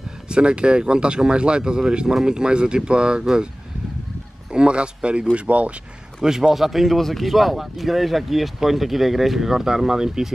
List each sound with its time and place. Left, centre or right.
0.3 s speech: centre
4.5 s speech: centre
6.2 s speech: centre